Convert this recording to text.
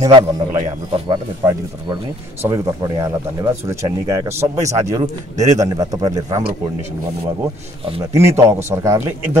धन्यवाद भन्नको लागि हाम्रो तर्फबाट, मेरो पार्टीको तर्फबाट पनि सबैको तर्फबाट यहाँलाई धन्यवाद। सुरक्षा निकायका सबै साथीहरू धेरै धन्यवाद, तपाईँहरूले राम्रो कोअर्डिनेसन गर्नुभएको। तिनै तहको सरकारले एकदम।